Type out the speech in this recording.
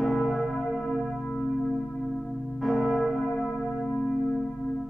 (no speech)